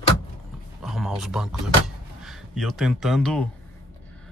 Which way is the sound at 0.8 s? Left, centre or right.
Centre.